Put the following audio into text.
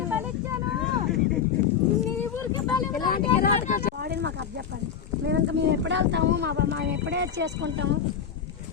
ఇలాంటి కిరాతక బాడీని మాకు అప్పచెప్పండి. మేము ఎప్పుడు వెళ్తాము, మేము ఎప్పుడే చేసుకుంటాము.